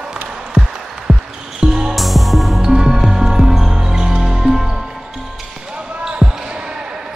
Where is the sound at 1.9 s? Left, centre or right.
Centre.